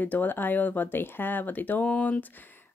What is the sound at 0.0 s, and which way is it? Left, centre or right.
Speech, left.